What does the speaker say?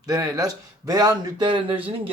Deneyler veya nükleer enerjinin